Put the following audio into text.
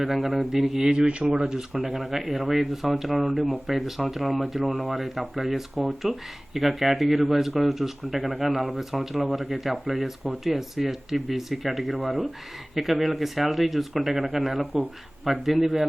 విధంగా దీనికి ఏజ్ విషయం కూడా చూసుకుంటే కనుక 25 సంవత్సరాల నుండి 35 సంవత్సరాల మధ్యలో ఉన్న వారైతే అప్లై చేసుకోవచ్చు. ఇక కేటగిరీ వైజ్ కూడా చూసుకుంటే కనుక 40 సంవత్సరాల వరకు అయితే అప్లై చేసుకోవచ్చు, SC, ST, BC category వారు. ఇక వీళ్ళకి శాలరీ చూసుకుంటే కనుక నెలకు 18,000.